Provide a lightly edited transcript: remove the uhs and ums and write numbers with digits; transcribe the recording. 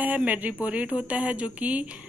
है, मेड्रिपोरिड होता है, जो कि